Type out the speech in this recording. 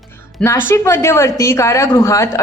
नाशिक मध्यवर्ती कारागृहात.